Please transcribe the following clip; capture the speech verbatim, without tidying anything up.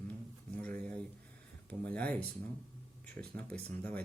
Ну, може, я й помиляюсь, ну, щось написано. Давай.